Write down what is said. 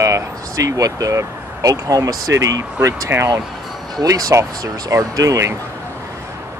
See what the Oklahoma City Bricktown police officers are doing.